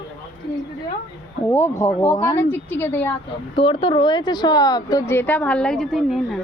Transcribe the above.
ও ভগবান, চিকচিকে দেয়া আছে। তোর তো রয়েছে সব, তোর যেটা ভাল লাগছে তুই নে না।